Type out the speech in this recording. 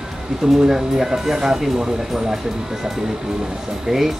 Ito muna ang yakap-yakapin mo hanggat wala siya dito sa Pilipinas. Okay?